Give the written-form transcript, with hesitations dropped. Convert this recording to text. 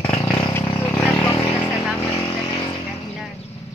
Sobra po akong nasalamat talaga sa kanila.